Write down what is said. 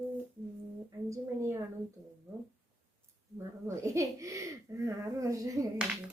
5 മണിയാണെന്ന് തോന്നുന്നു, മറന്നുപോയി. 6 വർഷം കഴിഞ്ഞു.